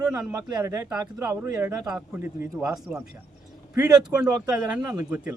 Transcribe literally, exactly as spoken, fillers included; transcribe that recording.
ನನ್ನ ಮಕ್ಳು ಎರಡು ಏಟ್ ಹಾಕಿದ್ರು, ಅವರು ಎರಡು ಏಟ್ ಹಾಕ್ಕೊಂಡಿದ್ರು. ಇದು ವಾಸ್ತವಾಂಶ. ಪೀಡ್ ಎತ್ಕೊಂಡು ಹೋಗ್ತಾ ಇದ್ದಾರೆ ಅಂತ ನನಗೆ ಗೊತ್ತಿಲ್ಲ.